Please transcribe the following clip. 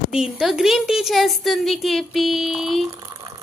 దీంతో green tea చేస్తుంది KP.